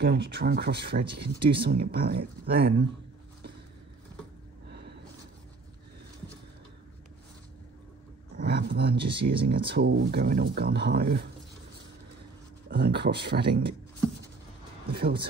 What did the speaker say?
Going to try and cross thread, you can do something about it then, rather than just using a tool, going all gun-ho and then cross-threading the filter.